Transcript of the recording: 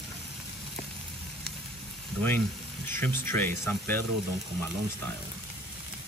Dwayne, shrimps tray, San Pedro Don Comalon style.